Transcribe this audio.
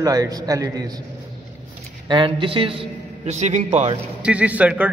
Lights, LEDs. And this is receiving part. This is the circuit.